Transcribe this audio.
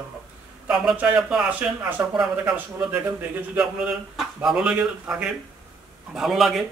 তো আমরা চাই আপনারা আসেন, আসার পরে আমাদের কালেকশনগুলো দেখেন, দেখে যদি আপনাদের ভালো লেগে থাকে, ভালো লাগে।